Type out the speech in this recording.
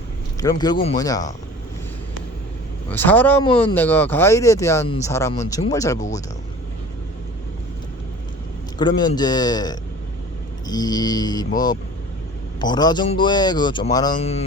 그럼 결국 뭐냐? 사람은 내가 과일에 대한 사람은 정말 잘 보거든. 그러면 이제 이 뭐 보라 정도의 그 조그마한.